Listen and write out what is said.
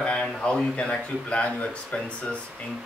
And how you can actually plan your expenses, income.